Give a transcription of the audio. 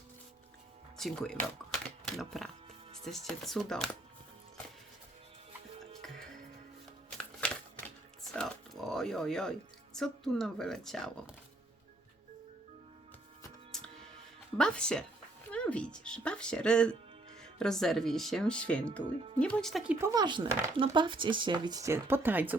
Dziękuję Wam, kochani. Naprawdę. Jesteście cudowni. Tak. Co tu? Oj, oj, oj. Co tu nam wyleciało? Baw się. No widzisz, baw się. Rozerwij się, świętuj. Nie bądź taki poważny. No bawcie się, widzicie, po tańcu.